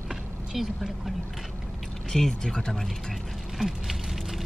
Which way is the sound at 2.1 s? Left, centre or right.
Centre.